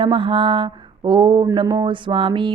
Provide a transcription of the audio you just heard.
नमः. ओम नमो स्वामी.